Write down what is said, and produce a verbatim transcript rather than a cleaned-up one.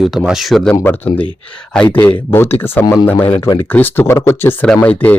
జీవితం ఆశీర్వదింపబడుతుంది. అయితే భౌతిక సంబంధమైనటువంటి క్రీస్తు కొరకు వచ్చే శ్రమ అయితే.